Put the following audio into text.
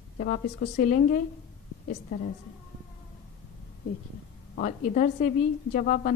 जब आप इसको सिलेंगे इस तरह से देखिए, और इधर से भी जब आप